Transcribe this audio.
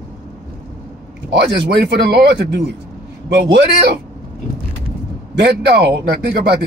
Or just waiting for the Lord to do it. But what if that dog, now think about this.